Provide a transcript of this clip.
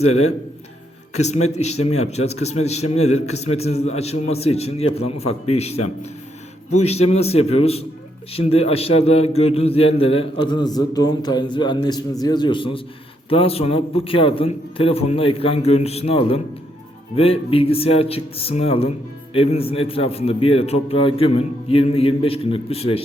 Sizlere kısmet işlemi yapacağız. Kısmet işlemi nedir? Kısmetinizin açılması için yapılan ufak bir işlem. Bu işlemi nasıl yapıyoruz? Şimdi aşağıda gördüğünüz yerlere adınızı, doğum tarihinizi ve anne isminizi yazıyorsunuz. Daha sonra bu kağıdın telefonla ekran görüntüsünü alın ve bilgisayar çıktısını alın. Evinizin etrafında bir yere toprağa gömün. 20-25 günlük bir süreç.